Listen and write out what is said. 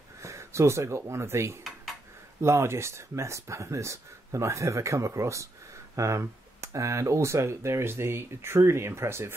It's also got one of the largest mess burners that I've ever come across. And also there is the truly impressive